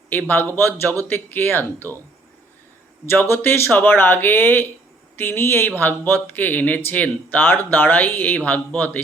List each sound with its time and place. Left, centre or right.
0.1 s speech: left
3.1 s speech: left